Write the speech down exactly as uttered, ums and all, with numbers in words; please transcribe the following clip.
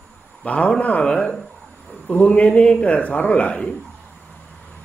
භාවනාව පුහුණු වෙන එක සරලයි.